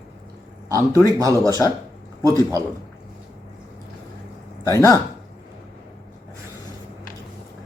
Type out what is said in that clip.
আন্তরিক ভালোবাসার প্রতিফলন, তাই না?